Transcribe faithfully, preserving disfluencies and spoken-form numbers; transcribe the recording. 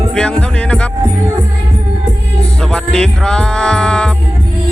เพียงเท่านี้นะครับ สวัสดีครับ